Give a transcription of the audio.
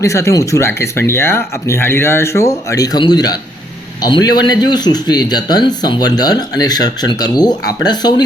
આપની સાથે હું છું રાકેશ પંડ્યા. આપ નિહાળી રહ્યા છો અડીખમ ગુજરાત. અમૂલ્ય વન્યજીવ સૃષ્ટિ જતન, સંવર્ધન અને સંરક્ષણ કરવું આપણા સૌની.